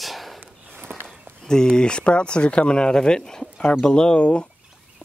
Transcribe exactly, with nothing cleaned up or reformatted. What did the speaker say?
The sprouts that are coming out of it are below.